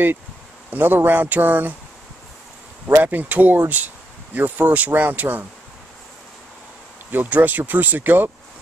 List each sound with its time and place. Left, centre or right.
0.7 s speech: right
2.9 s speech: right
7.1 s speech: right